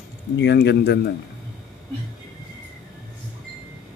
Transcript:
Yan, ganda na.